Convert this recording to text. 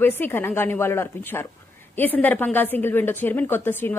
వేసి ఘనంగా నివాళులర్పించారు. ఈ సందర్భంగా single window chairman కొత్త శ్రీనివాస్.